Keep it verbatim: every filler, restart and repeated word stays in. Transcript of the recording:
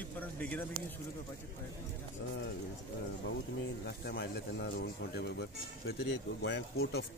परत बेगिना बेगीन सुरू करपाचे प्रयत्न. भाऊ, तुमी लास्ट टायम आयिल्ले तेन्ना रोहन खंवटे बरोबर खंय तरी एक गोंयांक कोर्ट ऑफ.